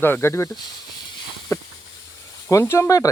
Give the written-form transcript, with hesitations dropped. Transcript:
గడ్డి పెట్టు కొంచెం బెటర్.